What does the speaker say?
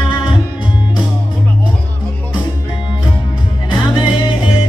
And I may